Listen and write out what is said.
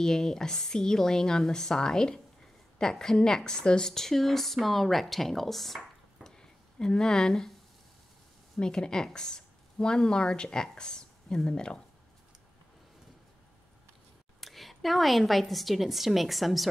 A C laying on the side that connects those two small rectangles. And then make an X, one large X in the middle. Now I invite the students to make some sort